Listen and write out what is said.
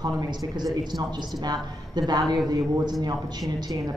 Economies, because it's not just about the value of the awards and the opportunity and the